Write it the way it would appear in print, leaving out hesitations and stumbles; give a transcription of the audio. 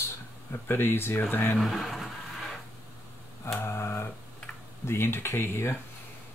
A bit easier than the enter key here.